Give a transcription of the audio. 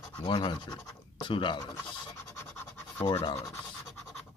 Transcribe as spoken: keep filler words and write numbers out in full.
one hundred, two dollars, four dollars.